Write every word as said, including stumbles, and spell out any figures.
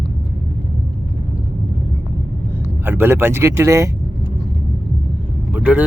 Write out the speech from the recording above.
అటు భలే పంచికెట్టాడే బుడ్డోడు.